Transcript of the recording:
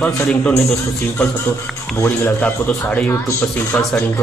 सा रिंगटोन नहीं दोस्तों, सिंपल सा तो बोरिंग लगता है आपको, तो सारे यूट्यूब पर सिंपल सा रिंगटोन।